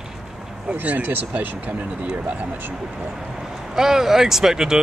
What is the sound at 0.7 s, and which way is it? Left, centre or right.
Speech, right.